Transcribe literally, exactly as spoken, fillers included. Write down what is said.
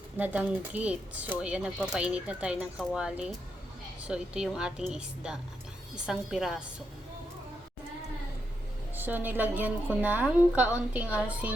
Na danggit. So, ayan, nagpapainit na tayo ng kawali. So, ito yung ating isda. Isang piraso. So, nilagyan ko ng kaunting asin.